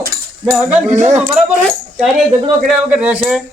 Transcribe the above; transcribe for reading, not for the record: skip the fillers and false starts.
મેં હગાને કીધું હતું, બરાબર હે? ત્યારે ઝઘડો કર્યા વગર રહેશે.